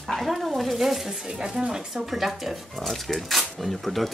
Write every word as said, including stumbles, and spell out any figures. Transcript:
I don't know what it is this week. I've been like so productive. Oh, that's good. When you're productive.